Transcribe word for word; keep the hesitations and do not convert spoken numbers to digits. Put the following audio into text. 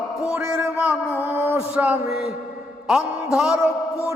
পুরীর মানুষ আমি, আন্ধার।